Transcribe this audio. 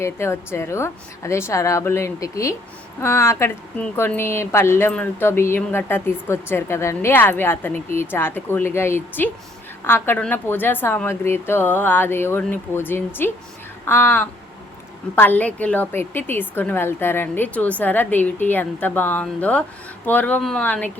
అయితే వచ్చారు. అదే షరాబుల ఇంటికి. అక్కడ కొన్ని పళ్ళెములతో బియ్యం గట్టా తీసుకొచ్చారు కదండి. అవి అతనికి చాతకూలిగా ఇచ్చి అక్కడున్న పూజా సామాగ్రితో ఆ దేవుడిని పూజించి ఆ పల్లెకిలో పెట్టి తీసుకొని వెళ్తారండి. చూసారా దివిటి ఎంత బాగుందో. పూర్వం మనకి.